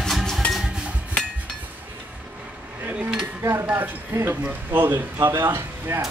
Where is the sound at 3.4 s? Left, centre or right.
Right.